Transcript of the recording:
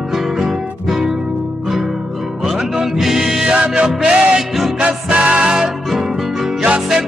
Quando um dia meu peito cansado já.